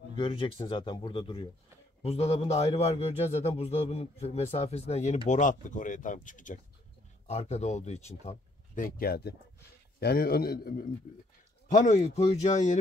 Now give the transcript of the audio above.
Göreceksin zaten, burada duruyor. Buzdolabında ayrı var, göreceğiz zaten, buzdolabının mesafesinden yeni boru attık oraya, tam çıkacak. Arkada olduğu için tam denk geldi. Yani panoyu koyacağın yeri.